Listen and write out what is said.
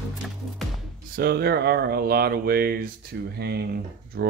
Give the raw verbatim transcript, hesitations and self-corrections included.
So there are a lot of ways to hang drawer.